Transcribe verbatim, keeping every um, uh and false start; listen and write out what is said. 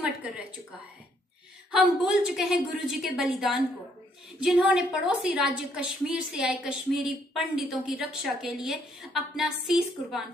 कर रह चुका है। हम भूल चुके हैं गुरुजी के बलिदान को, जिन्होंने पड़ोसी राज्य कश्मीर से आए कश्मीरी पंडितों की रक्षा के लिए अपना शीश कुर्बान।